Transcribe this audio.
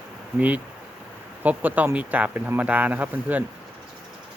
มี พบก็ต้องมีจากเป็นธรรมดานะครับเพื่อนๆ